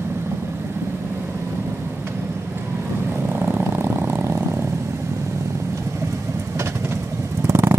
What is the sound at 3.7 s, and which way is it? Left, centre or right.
Vehicle, right.